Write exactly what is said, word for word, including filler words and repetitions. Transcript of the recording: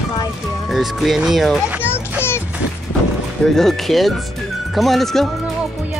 There's Kuya Neo. Let's go, kids! Here we go, kids. Come on, let's go. Oh no, Kuya.